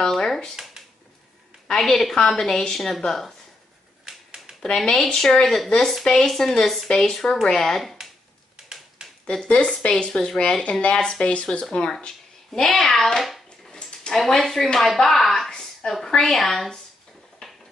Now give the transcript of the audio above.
Colors. I did a combination of both. But I made sure that this space and this space were red, that this space was red, and that space was orange. Now, I went through my box of crayons.